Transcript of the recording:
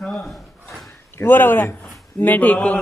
वो रहा, मैं ठीक हूँ।